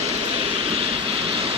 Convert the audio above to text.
(no speech)